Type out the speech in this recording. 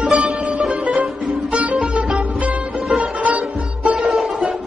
(no speech)